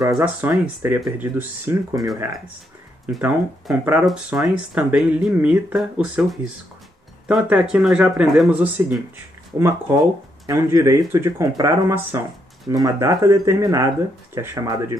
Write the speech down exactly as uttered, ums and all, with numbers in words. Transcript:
As ações, teria perdido cinco mil reais. Então, comprar opções também limita o seu risco. Então, até aqui nós já aprendemos o seguinte: uma call é um direito de comprar uma ação numa data determinada, que é chamada de